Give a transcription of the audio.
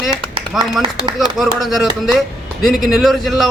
మనం మనస్ఫూర్తిగా కోరుకోవడం జరుగుతుంది. దీనికి నెల్లూరు జిల్లా.